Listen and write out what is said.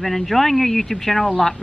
Been enjoying your YouTube channel a lot.